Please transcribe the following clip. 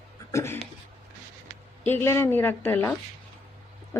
ಈಗಲೇ ನೀರು ಹಾಕ್ತಾಯಿಲ್ಲ.